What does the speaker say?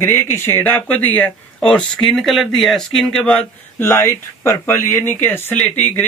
Grey की shade आपको दी है और स्किन कलर दिया है। स्किन के बाद लाइट पर्पल, ये नहीं कि स्लेटी ग्रे।